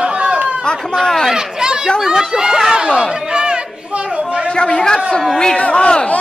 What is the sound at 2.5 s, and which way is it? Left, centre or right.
Chatter, centre.